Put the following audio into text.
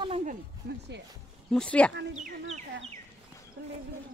मुस्रिया।